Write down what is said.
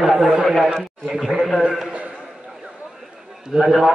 एक बेहतर।